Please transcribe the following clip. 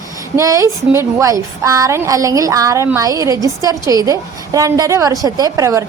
Nurse mid wife RN അല്ലെങ്കിൽ RM ആയി register ചെയ്ത് 2.5 വർഷത്തെ പ്രവൃത്തി.